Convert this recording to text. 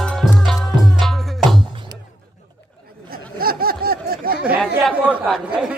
भैंसिया कोट काट गई।